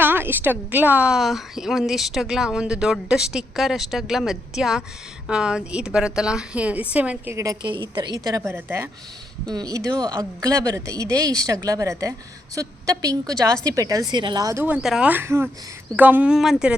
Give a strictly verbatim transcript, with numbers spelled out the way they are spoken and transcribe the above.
ಇಷ್ಟಗ್ಲ ಒಂದಿಷ್ಟಗ್ಲ ಒಂದು ದೊಡ್ಡ ಸ್ಟಿಕ್ಕರ್ ಅಷ್ಟಗ್ಲ ಮಧ್ಯ ಇದು ಬರುತ್ತಲ್ಲ ಸೇವಂತಿಗೆ ಗಿಡಕ್ಕೆ ಈ ಥರ ಈ ಥರ ಬರುತ್ತೆ. ಇದು ಅಗ್ಲ ಬರುತ್ತೆ, ಇದೇ ಇಷ್ಟು ಅಗ್ಲ ಬರುತ್ತೆ. ಸುತ್ತ ಪಿಂಕ್, ಜಾಸ್ತಿ ಪೆಟಲ್ಸ್ ಇರಲ್ಲ, ಅದು ಒಂಥರ ಗಮ್ ಅಂತಿರುತ್ತೆ.